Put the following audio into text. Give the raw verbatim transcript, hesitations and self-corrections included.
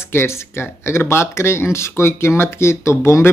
Cat सिक्का है। अगर बात करें इन सिक्कों की कीमत की तो बॉम्बे।